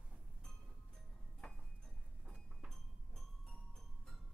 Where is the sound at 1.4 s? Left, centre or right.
Centre.